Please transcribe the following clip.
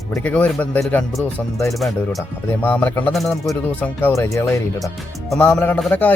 ഇവിടേക്കൊക്കെ വരുമ്പോൾ എന്തായാലും 2 ദിവസം എന്തായാലും വേണ്ടി വരും കേട്ടോ. അപ്പോൾ മാമലക്കണ്ടം തന്നെ നമുക്ക് ഒരു ദിവസം കവറേജ് ചെയ്യാനുള്ള ഏരിയ ഉണ്ട് കേട്ടോ. അപ്പോൾ മാമലക്കണ്ടത്തിന്റെ.